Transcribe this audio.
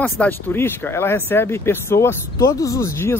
Uma cidade turística, ela recebe pessoas todos os dias.